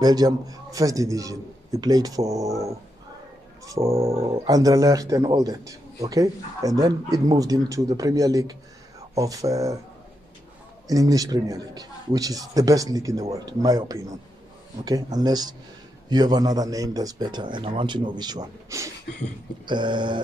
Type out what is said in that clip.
Belgium First Division. He played for Anderlecht and all that. Okay, and then it moved him to the Premier League of an English Premier League, which is the best league in the world, in my opinion. Okay, unless you have another name that's better, and I want to know which one.